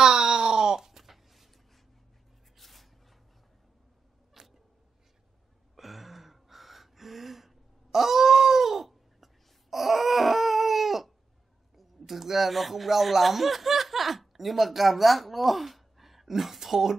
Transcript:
Thực ra nó không đau lắm, nhưng mà cảm giác nó thốn.